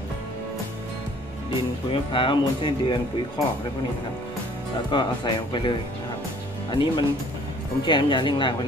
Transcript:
ดินขุยมะพร้าวมูลไส้เดือนปุ๋ยคอกอะไรพวกนี้นะครับ แล้วก็เอาใส่ลงไปเลยนะครับ อันนี้มันผมแช่น้ำยาเร่งรากไว้